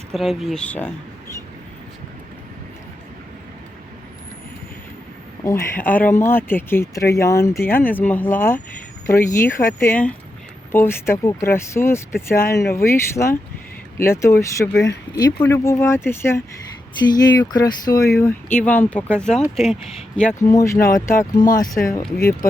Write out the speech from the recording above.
Яскравіша. Ой, аромат який троянд. Я не змогла проїхати повз таку красу, спеціально вийшла для того, щоб і полюбуватися цією красою, і вам показати, як можна отак масові.